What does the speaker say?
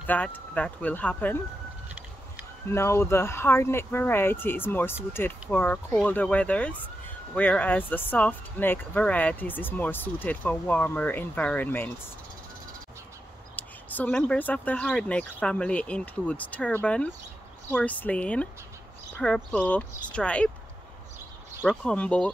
That will happen. Now the hardneck variety is more suited for colder weathers, whereas the softneck varieties is more suited for warmer environments. So members of the hardneck family include turban, porcelain, purple stripe, rocambole.